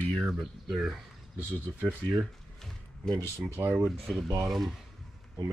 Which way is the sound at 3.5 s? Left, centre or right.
Right.